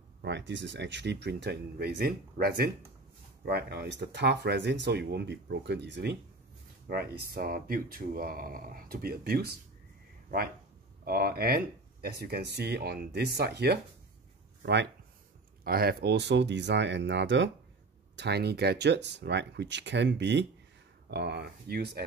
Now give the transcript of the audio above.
Right, this is actually printed in resin, right? It's the tough resin, so it won't be broken easily, right? It's built to be abused, right? And as you can see on this side here, right, I have also designed another tiny gadgets, right, which can be used as